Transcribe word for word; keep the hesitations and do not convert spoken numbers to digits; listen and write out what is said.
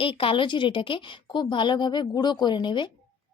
এই কালো জিরেটাকে খুব ভালোভাবে গুঁড়ো করে নেবে।